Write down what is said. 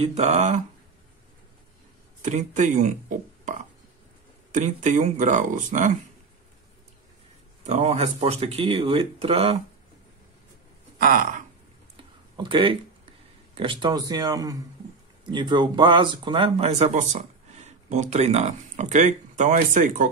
Dá 31. Opa! 31 graus, né? Então, a resposta aqui, letra A. Ok? Questãozinha nível básico, né? Mas é bom treinar, ok? Então é isso aí.